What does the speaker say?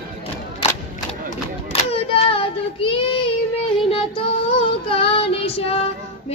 दाद की मेहनतों का निशान।